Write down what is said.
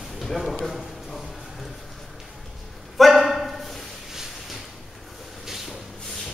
Jeg prøv at køre. Fight!